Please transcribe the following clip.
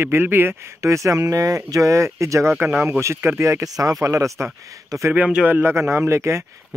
Bill भी है, तो इसे हमने जो है इस जगह का नाम घोषित कर दिया है कि सांप वाला रास्ता। तो फिर भी हम जो है अल्लाह का नाम लेके।